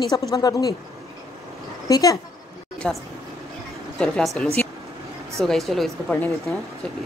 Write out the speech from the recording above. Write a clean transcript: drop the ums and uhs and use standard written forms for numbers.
सब कुछ बंद कर दूंगी, ठीक है? क्लास चलो, क्लास कर लो। सो गाइस चलो इसको पढ़ने देते हैं। चलिए।